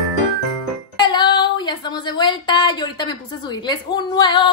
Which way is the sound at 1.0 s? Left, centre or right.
Centre.